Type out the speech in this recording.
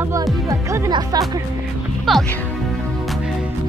I'm gonna be my cousin at soccer. Fuck.